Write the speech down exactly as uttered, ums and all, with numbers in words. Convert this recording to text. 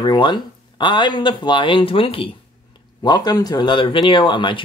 Everyone, I'm the Flyin' Twinkie. Welcome to another video on my channel.